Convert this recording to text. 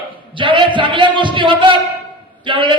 ज्यावेळेस चांगल्या गोष्टी होतात त्यावेळेस.